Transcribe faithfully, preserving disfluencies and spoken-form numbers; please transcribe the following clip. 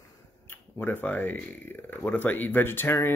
What if I, what if I eat vegetarian?